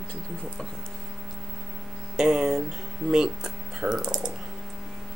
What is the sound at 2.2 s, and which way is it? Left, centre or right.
Speech, centre.